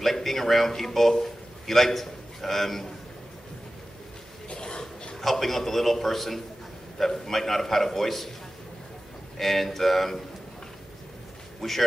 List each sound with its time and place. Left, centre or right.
0.0 s a man's voice: centre
4.5 s a sound: left
5.2 s a man's voice: centre
9.4 s a man's voice: centre
11.6 s a man's voice: centre